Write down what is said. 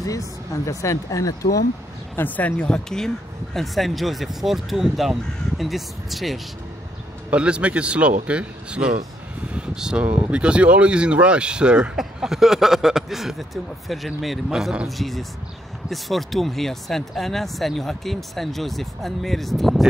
And the Saint Anna tomb, and Saint Joachim, and Saint Joseph, four tombs down in this church. But let's make it slow, okay? Slow. Yes. So, because you're always in rush, sir. This is the tomb of Virgin Mary, mother of Jesus. This four tomb here, Saint Anna, Saint Joachim, Saint Joseph, and Mary's tomb.